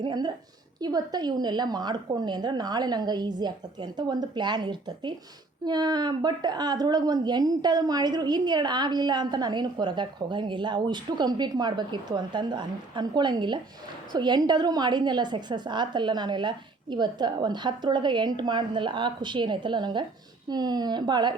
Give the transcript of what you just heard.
ಅಂದ್ರೆ ಇವತ್ತು ಇವನ್ನೆಲ್ಲ ಮಾಡ್ಕೊಂಡೆ ಅಂದ್ರೆ ನಾಳೆ ನಂಗೆ ಈಸಿ ಆಗ್ತತಿ ಅಂತ ಒಂದು ಪ್ಲ್ಯಾನ್ ಇರ್ತತಿ. ಬಟ್ ಅದ್ರೊಳಗೆ ಒಂದು ಎಂಟು ಮಾಡಿದರೂ ಇನ್ನೆರಡು ಆಗಲಿಲ್ಲ ಅಂತ ನಾನೇನು ಕೊರಗಕ್ಕೆ ಹೋಗಂಗಿಲ್ಲ. ಅವು ಇಷ್ಟು ಕಂಪ್ಲೀಟ್ ಮಾಡಬೇಕಿತ್ತು ಅಂತಂದು ಅಂದ್ಕೊಳ್ಳಂಗಿಲ್ಲ. ಸೊ ಎಂಟಾದರೂ ಮಾಡಿದ್ನಲ್ಲ, ಸಕ್ಸಸ್ ಆತಲ್ಲ. ನಾನೆಲ್ಲ ಇವತ್ತು ಒಂದು 10ರೊಳಗೆ 8 ಮಾಡಿದ್ನಲ್ಲ, ಆ ಖುಷಿ ಏನೈತಲ್ಲ ನಂಗೆ ಭಾಳ.